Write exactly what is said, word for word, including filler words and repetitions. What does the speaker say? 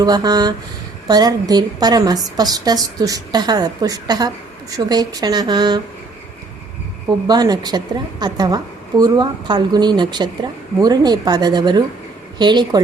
ಪರರ್ಧಿರ್ ಪರಮಸ್ಪಷ್ಟಸ್ತುಷ್ಟಃ ಪುಷ್ಟಃ ಶುಭೇಕ್ಷಣಃ. ಪುಬ್ಬ ನಕ್ಷತ್ರ ಅಥವಾ ಪೂರ್ವ ಫಾಲ್ಗುನಿ ನಕ್ಷತ್ರ ಮೂರನೇ ಪಾದದವರು ಹೇಳಿಕೊಳ್ಳ.